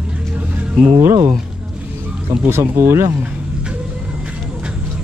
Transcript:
Mura oh. 10-10 lang.